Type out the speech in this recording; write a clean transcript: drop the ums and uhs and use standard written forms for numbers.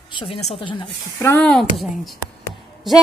Deixa eu ver nessa outra janela aqui. Pronto, gente.